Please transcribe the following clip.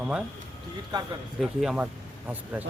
সময় দেখি আমার ফার্স্ট প্রাইজ।